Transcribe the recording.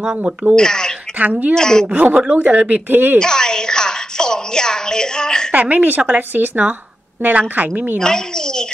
งอกมดลูก ทั้งเยื่อบุโพรงมดลูกเจริญผิดที่ ใช่ค่ะสองอย่างเลยค่ะ แต่ไม่มีช็อกโกแลตซีสต์เนาะในรังไข่ไม่มีเนาะ ไม่มี